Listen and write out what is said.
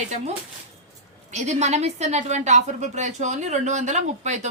Item ఇది. మనం ఇస్తున్నటువంటి offer price only 239.